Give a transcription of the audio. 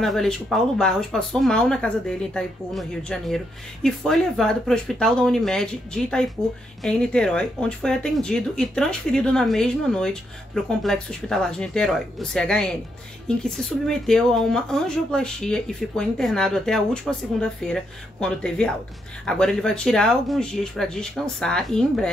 Carnavalesco Paulo Barros passou mal na casa dele em Itaipu, no Rio de Janeiro, e foi levado para o hospital da Unimed de Itaipu, em Niterói, onde foi atendido e transferido na mesma noite para o Complexo Hospitalar de Niterói, o CHN, em que se submeteu a uma angioplastia e ficou internado até a última segunda-feira, quando teve alta. Agora ele vai tirar alguns dias para descansar e em breve